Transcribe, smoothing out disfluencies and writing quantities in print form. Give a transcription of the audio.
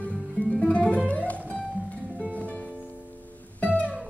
(no speech)